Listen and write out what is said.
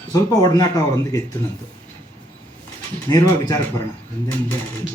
ಸ್ವಲ್ಪ ಒಡನಾಟ ಅವರೊಂದಿಗೆ ಇತ್ತು ನಂದು. ನೇರವಾಗಿ ವಿಚಾರಕ್ಕೆ ಬರೋಣ, ಹಿಂದೆ ಮುಂದೆ ಆಗೋಯ್ತು.